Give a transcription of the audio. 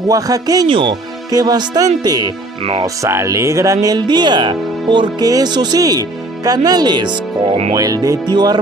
Oaxaqueño, que bastante nos alegran el día, porque eso sí, canales como el de Tío.